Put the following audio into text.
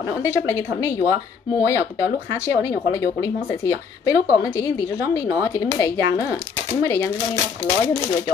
Nó ổn định chấp lại như thẩm này vừa mua giờ cho lúc khá chiều này nhỏ khó là vừa của linh mong sẽ thì bây lúc còn nó chỉ những tí rong đi nó chỉ mới để dàng nữa, mới để dàng rong đi nó khó cho nó vừa.